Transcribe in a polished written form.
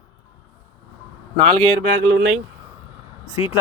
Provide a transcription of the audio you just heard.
నాలుగు ఎయిర్ బ్యాగులు ఉన్నాయి. సీట్ల.